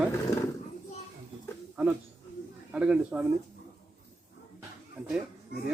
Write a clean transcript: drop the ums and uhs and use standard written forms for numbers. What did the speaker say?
అనొచ్చు. అడగండి స్వామిని. అంటే మీరు.